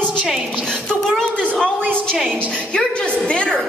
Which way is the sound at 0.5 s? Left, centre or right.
Centre.